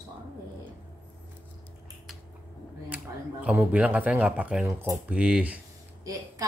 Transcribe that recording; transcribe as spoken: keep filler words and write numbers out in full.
Sorry. Udah yang paling bawah. Kamu bilang katanya nggak pakein kopi. Eh,